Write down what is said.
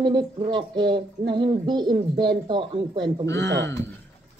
Dominic Roque na hindi imbento ang kwentong ito.